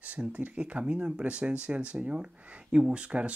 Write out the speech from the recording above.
Sentir que camino en presencia del Señor y buscar.